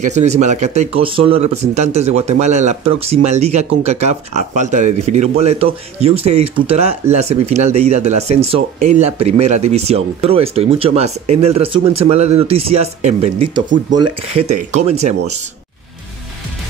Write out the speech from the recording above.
Y Malacateco son los representantes de Guatemala en la próxima Liga CONCACAF a falta de definir un boleto, y hoy se disputará la semifinal de ida del ascenso en la primera división. Todo esto y mucho más en el resumen semanal de noticias en Bendito Fútbol GT. Comencemos.